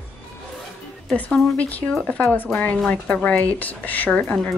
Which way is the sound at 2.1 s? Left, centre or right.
Left.